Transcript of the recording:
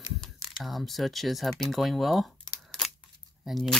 Searches have been going well, and you